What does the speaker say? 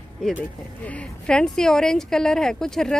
ये देखें फ्रेंड्स, ये ऑरेंज कलर है, कुछ।